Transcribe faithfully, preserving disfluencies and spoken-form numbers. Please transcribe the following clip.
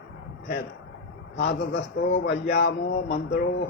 భేద. పాదతస్థో వల్యామో మంత్రో.